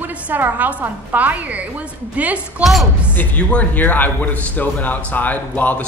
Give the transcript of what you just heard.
Would have set our house on fire. It was this close. If you weren't here, I would have still been outside while the